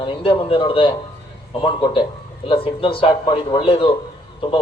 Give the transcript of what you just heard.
ನಾನು ಹಿಂದೆ ಮುಂದೆ ನೋಡಿದೆ, ಅಮೌಂಟ್ ಕೊಟ್ಟೆ. ಎಲ್ಲ ಸಿಗ್ನಲ್ ಸ್ಟಾರ್ಟ್ ಮಾಡಿದ್ದು ಒಳ್ಳೇದು, ತುಂಬ.